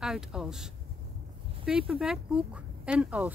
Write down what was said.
Uit als paperbackboek en als